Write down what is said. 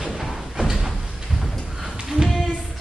Mist.